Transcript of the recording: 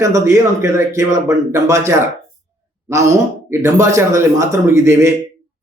ಏನು ಅಂತ ಕೇಳಿದ್ರೆ ಕೇವಲ ಡಂಬಾಚಾರ. ನಾವು ಈ ಡಂಬಾಚಾರದಲ್ಲಿ ಮಾತ್ರ ಮುಳುಗಿದ್ದೇವೆ.